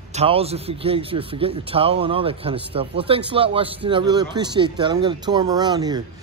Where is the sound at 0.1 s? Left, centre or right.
Centre.